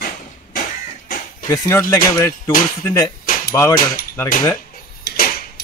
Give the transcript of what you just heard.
വെസ്റ്റിനോട്ടിലൊക്കെ ഇവിടെ ടൂറിസത്തിന്റെ ഭാഗമായിട്ടാണ് നടക്കുന്നത്.